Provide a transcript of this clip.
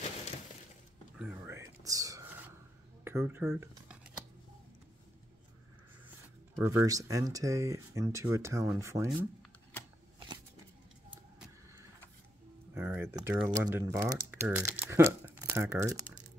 Alright. Code card. Reverse Entei into a Talonflame. Alright, the Dura London Bach, or pack art.